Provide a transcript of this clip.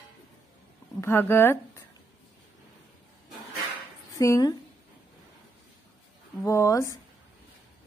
Bhagat Singh was.